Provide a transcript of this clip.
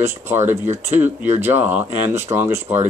Part of your jaw and the strongest part of